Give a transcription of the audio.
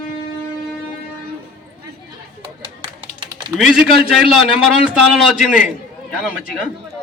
Musical చైర్లో number 1 స్థానంలో వచ్చింది. మంచిగా.